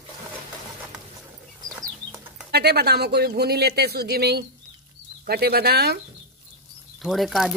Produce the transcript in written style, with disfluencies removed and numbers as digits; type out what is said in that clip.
कटे बादामों को भी भूनी लेते हैं सूजी में ही। कटे बादाम, थोड़े काजू।